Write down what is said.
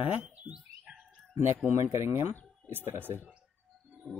है। Neck movement करेंगे हम इस तरह से।